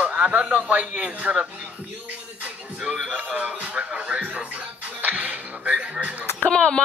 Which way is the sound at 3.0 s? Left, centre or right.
Right.